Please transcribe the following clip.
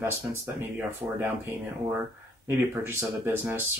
Investments that maybe are for a down payment or maybe a purchase of a business.